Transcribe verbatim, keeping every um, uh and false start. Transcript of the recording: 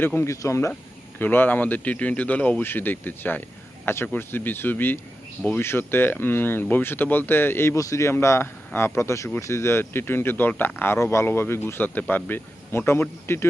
এরকম কিছু আমরা খেলোয়াড় আমাদের টি টোয়েন্টি দলে অবশ্যই দেখতে চাই। আশা করছি বিসিবি ভবিষ্যতে ভবিষ্যতে বলতে এই বছরই আমরা প্রত্যাশা করছি যে টি টোয়েন্টি দলটা আরও ভালোভাবে গুছাতে পারবে। মোটামুটি টি।